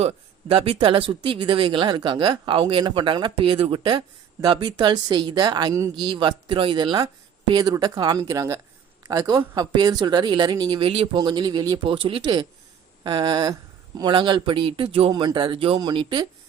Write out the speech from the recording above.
தபித்தாலை சுற்றி விதவைகள்லாம் இருக்காங்க. அவங்க என்ன பண்ணுறாங்கன்னா, பேதுருக்கிட்ட தபித்தாள் செய்த அங்கி, வஸ்திரம் இதெல்லாம் பேதுருக்கிட்ட காமிக்கிறாங்க. அதுக்கும் பேதுரு சொல்கிறாரு, எல்லாரையும் நீங்கள் வெளியே போங்கன்னு சொல்லி வெளியே போக சொல்லிட்டு முழங்கால் படிட்டு ஜோம் பண்ணுறாரு. ஜோம் பண்ணிவிட்டு